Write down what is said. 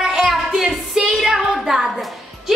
É a terceira rodada.